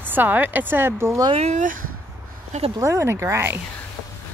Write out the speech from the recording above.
So it's a blue, like a blue and a grey.